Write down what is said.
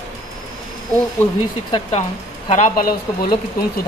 वो भी सीख सकता हूँ। खराब वाला उसको बोलो कि तुम सुधार।